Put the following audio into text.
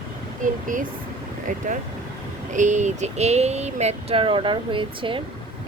3 piece এটার। এই যে এই ম্যাটটার অর্ডার হয়েছে।